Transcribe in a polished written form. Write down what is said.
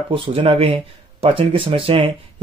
आपको सूजन आ गई है, पाचन की समस्याएं हैं।